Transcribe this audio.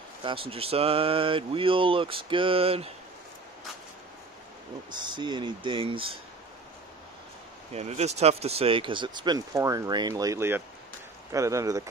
Passenger side wheel looks good. Don't see any dings. And it is tough to say because it's been pouring rain lately. I've got it under the